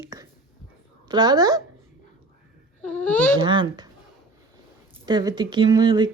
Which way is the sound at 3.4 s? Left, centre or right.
Centre.